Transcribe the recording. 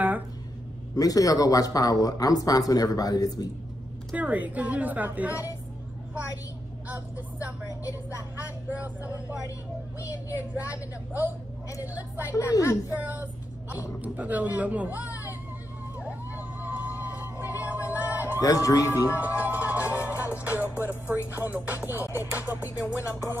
Make sure y'all go watch Power. I'm sponsoring everybody this week. Period. Because you just stop there. Hottest party of the summer. It is the hot girl summer party. We in here driving the boat, and it looks like the hot girls. I thought that was Limo. We're here, we're live. That's Dreezy. College girl, but a freak on the weekend. That up even when I'm going.